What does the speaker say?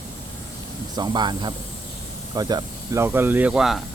สองบานครับ ก็จะเราก็เรียกว่า